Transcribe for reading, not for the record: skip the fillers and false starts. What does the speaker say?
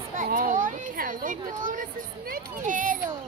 Oh, look how long the tortoise's neck is.